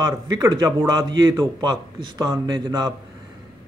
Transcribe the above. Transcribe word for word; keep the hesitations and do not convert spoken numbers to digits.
Wicket जब उड़ा दिए तो पाकिस्तान ने जनाब।